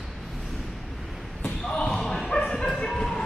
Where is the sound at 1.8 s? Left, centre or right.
Centre.